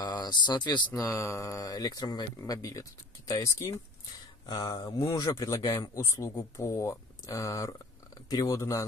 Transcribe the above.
Соответственно, электромобиль этот китайский. Мы уже предлагаем услугу по переводу на